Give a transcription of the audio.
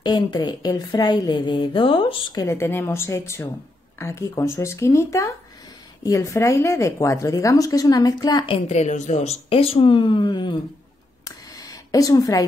Entre el fraile de 2, que le tenemos hecho aquí con su esquinita, y el fraile de 4. Digamos que es una mezcla entre los dos. Es un fraile.